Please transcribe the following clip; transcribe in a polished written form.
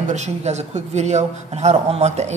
I'm going to show you guys a quick video on how to unlock the